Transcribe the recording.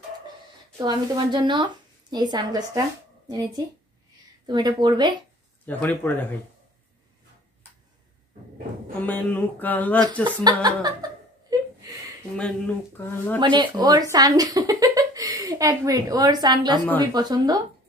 তো আমি তোমার জন্য এই সানগ্লাসটা এনেছি, তুমি এটা পরবে। এখনই পরে দেখাই। মেনু কালা চশমা, মেনু কালা। মানে ওর এক মিনিট, ওর সানগ্লাস খুবই পছন্দ।